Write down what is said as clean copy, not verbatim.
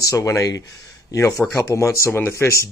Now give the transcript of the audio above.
So when I, you know, for a couple months, so when the fish